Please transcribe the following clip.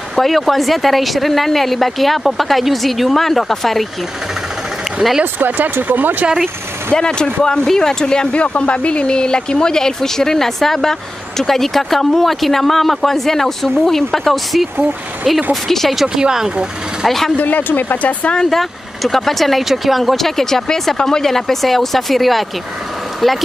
Kwa hiyo kuanzia tarehe 24 alibaki hapo mpaka juzi Ijumaa ndo akafariki. Na leo siku ya tatu yuko mochari. Jana tulipoambiwa, tuliambiwa kwamba bili ni 127,000. Tukajikakamua kina mama kuanzia na usubuhi mpaka usiku ili kufikisha hicho kiwango. Alhamdulillah tumepata sanda, tukapata na hicho kiwango chake cha pesa pamoja na pesa ya usafiri wake. Lakini